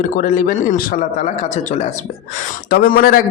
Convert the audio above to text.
করে নেবেন, ইনশাআল্লাহ তাআলা কাছে চলে আসবে। তবে মনে রাখবেন।